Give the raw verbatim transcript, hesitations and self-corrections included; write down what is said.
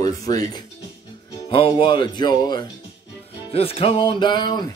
Freak. Oh, what a joy. Just come on down.